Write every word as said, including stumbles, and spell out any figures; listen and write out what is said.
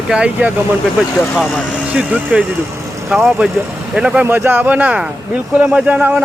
કે આવી ગયા ગમનભાઈ ભજીયા ખાવા માટે, સીધું જ કહી દીધું ખાવા ભજીયા. એટલે કોઈ મજા આવે ના, બિલકુલ મજા ના આવે.